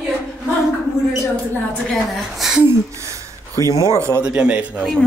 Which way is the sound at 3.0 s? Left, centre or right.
Right.